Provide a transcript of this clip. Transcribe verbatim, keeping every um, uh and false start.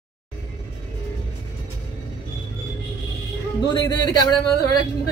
দুদিক দিয়ে ক্যামেরার মধ্যে ধরে রাখিস মুখে।